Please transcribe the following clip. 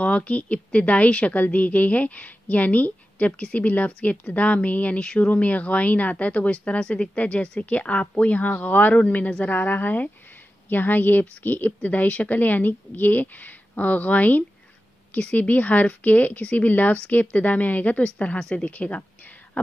की इब्तिदाई शक्ल दी गई है, यानी जब किसी भी लफ्ज़ के इब्तिदा में यानी शुरू में गाइन आता है तो वो इस तरह से दिखता है जैसे कि आपको यहाँ गारुन में नज़र आ रहा है। यहाँ ये इसकी इब्तिदाई शक्ल है, यानी ये गाइन किसी भी हर्फ के किसी भी लफ्ज़ के इब्तिदा में आएगा तो इस तरह से दिखेगा। अब।